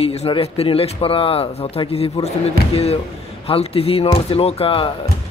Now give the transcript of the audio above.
Í svona rétt byrjun leiks bara, þá takið þið forystuhlutverkið og haldið því nánast í loka.